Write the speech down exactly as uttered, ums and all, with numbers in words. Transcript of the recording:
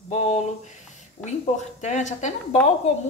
Bolo. O importante, até num bol comum.